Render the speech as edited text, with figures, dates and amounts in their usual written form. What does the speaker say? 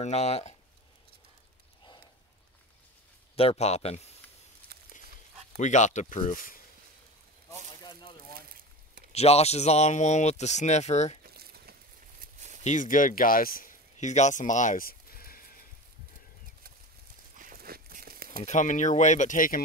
Or not, they're popping. We got the proof. Oh, I got another one. Josh is on one with the sniffer. He's good, guys. He's got some eyes. I'm coming your way, but taking